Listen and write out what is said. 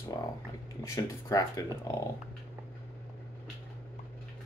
Well. Like, you shouldn't have crafted at all.